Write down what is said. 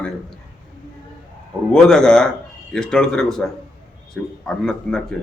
ಹೇಳ್ತಾರೆ. ಅವ್ರು ಹೋದಾಗ ಎಷ್ಟು ಅಳ್ತಾರೆ ಗೊತ್ತಾ? ಅನ್ನ ತಿನ್ನಕ್ಕೆ.